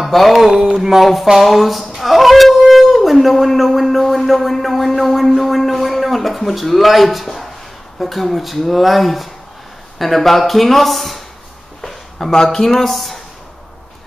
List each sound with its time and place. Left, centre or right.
0.0 s speech: centre
0.4 s speech: centre
2.0 s dog: centre
8.0 s speech: centre